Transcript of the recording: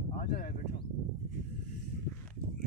आ जाओ यार, बैठो।